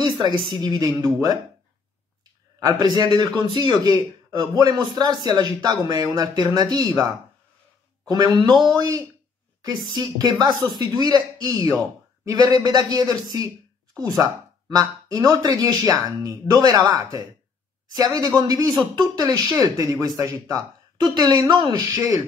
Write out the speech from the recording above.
Sinistra che si divide in due, al Presidente del Consiglio che vuole mostrarsi alla città come un'alternativa, come un noi che va a sostituire io. Mi verrebbe da chiedersi, scusa, ma in oltre 10 anni dove eravate? Se avete condiviso tutte le scelte di questa città, tutte le non scelte.